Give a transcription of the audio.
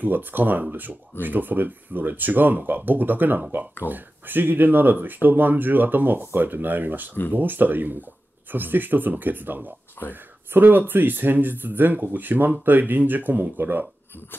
がつかないのでしょうか。人それぞれ違うのか、僕だけなのか。不思議でならず一晩中頭を抱えて悩みました。どうしたらいいもんか。そして一つの決断が。それはつい先日全国肥満体臨時顧問から。